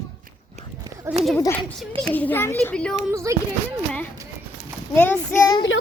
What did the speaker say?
Az önce burada Şimdi gizemli bloğumuza girelim mi? Neresi? Bizim blok.